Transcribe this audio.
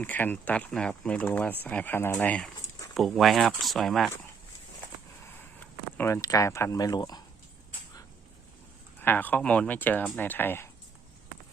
แคนตัสนะครับ ไม่รู้ว่าสายพันธุ์อะไร ปลูกไว้นะครับ สวยมาก มันกลายพันธุ์ไม่รู้ หาข้อมูลไม่เจอครับในไทย